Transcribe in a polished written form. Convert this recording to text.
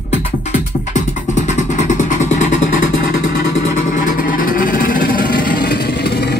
(no speech)